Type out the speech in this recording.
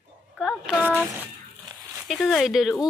काका देखो इधर।